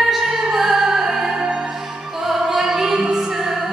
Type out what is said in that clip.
Живая, помолиться.